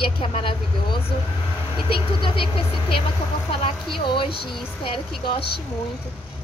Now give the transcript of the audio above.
Que é maravilhoso. E tem tudo a ver com esse tema que eu vou falar aqui hoje. Espero que goste muito.